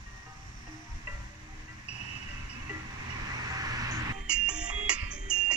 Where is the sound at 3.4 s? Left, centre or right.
Centre.